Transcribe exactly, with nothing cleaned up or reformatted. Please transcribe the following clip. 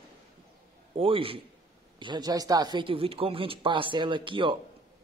Hoje já, já está feito o vídeo como a gente passa ela aqui, ó.